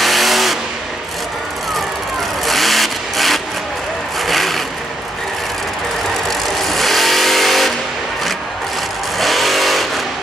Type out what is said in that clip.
(no speech)